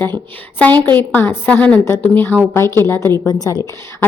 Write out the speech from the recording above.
आहे. सायंकाळी 5-6 नंतर तुम्ही हा उपाय केला तरी पण चालेल.